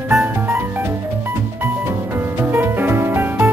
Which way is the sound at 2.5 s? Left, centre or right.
Right.